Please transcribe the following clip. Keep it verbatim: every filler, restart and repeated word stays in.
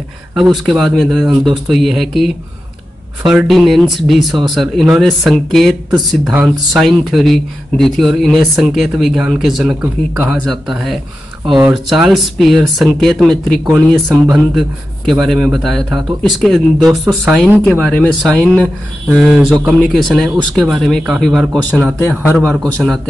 अब उसके बाद में दोस्तों ये है कि फर्डिनेंड डी सॉसर, इन्होंने संकेत सिद्धांत साइन थ्योरी दी थी और इन्हें संकेत विज्ञान के जनक भी कहा जाता है। और चार्ल्स पियर संकेत में त्रिकोणीय संबंध के बारे में बताया था। तो इसके दोस्तों साइन के बारे में, साइन जो कम्युनिकेशन है उसके बारे में काफ़ी बार क्वेश्चन आते हैं, हर बार क्वेश्चन आते हैं।